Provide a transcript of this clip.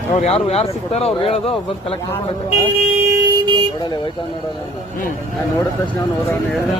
ಅವ್ರು ಯಾರು ಯಾರು ಸಿಗ್ತಾರೋ ಅವ್ರು ಹೇಳೋದು, ಅವ್ರು ಬಂದು ಕಲೆಕ್ಟ್ ಮಾಡ್ಕೊಂಡು ಹೋಗ್ತಾರೆ. ನೋಡಲ್ಲ, ಹೋಯ್ತಾನ ನೋಡಲ್ಲ. ನಾನು ನೋಡಿದ ತಕ್ಷಣ ಅವ್ನು ಹೋದ, ಅವ್ನು ಹೇಳ್ದೆ.